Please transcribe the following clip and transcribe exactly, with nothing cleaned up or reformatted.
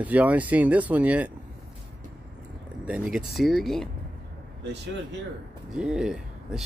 If y'all ain't seen this one yet, then you get to see her again. They should hear. Yeah. They